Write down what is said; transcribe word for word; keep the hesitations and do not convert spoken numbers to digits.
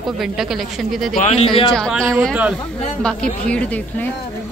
को winter collection भी देखने मिल जाता है। बाकी भीड़ देख लें।